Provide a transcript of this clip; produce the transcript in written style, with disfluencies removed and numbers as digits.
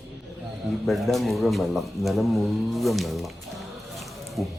ഈ ബെഡ് മുഴുവൻ വെള്ളം, നിലം മുഴുവൻ വെള്ളം.